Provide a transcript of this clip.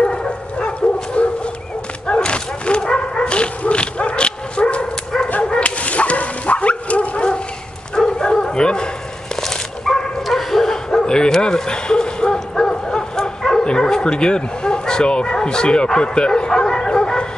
Well, there you have it. Thing works pretty good. So you see how quick that